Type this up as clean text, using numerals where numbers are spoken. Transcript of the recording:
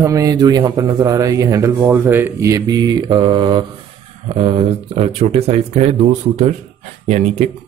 हमें जो यहाँ पर नज़र आ रहा है ये हैंडल वॉल्व है, ये भी छोटे साइज़ का है, 2 सूतर यानी कि।